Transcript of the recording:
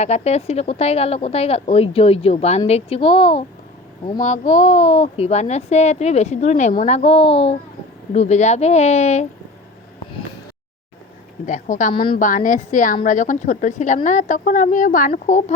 দেখাতে এসেছিলো, কোথায় গেল কোথায় গেল? ওই যে বান দেখছি গো। ও মা গো, কি বান এসছে! তুমি বেশি দূরে নেমো না গো, ডুবে যাবে। দেখো কেমন বান এসছে। আমরা যখন ছোট ছিলাম না, তখন আমি বান খুব।